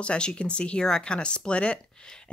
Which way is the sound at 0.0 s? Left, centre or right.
Left.